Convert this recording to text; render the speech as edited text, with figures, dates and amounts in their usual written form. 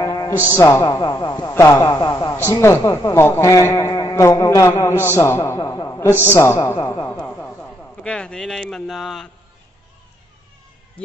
6 8 9 10 1 2 4 5 6 6. Ok, thì đây mình.